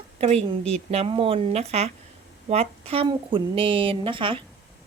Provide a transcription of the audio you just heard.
กริ่งดิดน้ำมนต์นะคะ วัดถ้ำขุนเนนนะคะ